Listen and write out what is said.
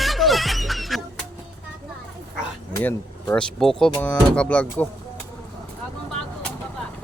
Ayan, first buko mga kablog ko. Bagong-bago ang baba.